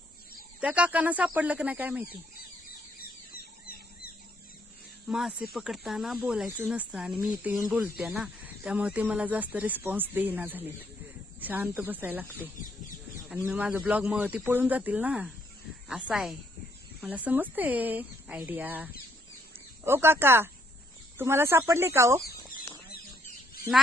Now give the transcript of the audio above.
त्या काकांना सापडलं का नाही काय माहिती. मासे पकडताना बोलायचं नसतं आणि मी इथे येऊन बोलते ना, त्यामुळे ते मला जास्त रिस्पॉन्स देईना झालेत. शांत बसायला लागते आणि मी माझं ब्लॉग मुळे ती पळून जातील ना, असं आहे. मला समजते आयडिया. ओ काका, तुम्हाला सापडले का हो?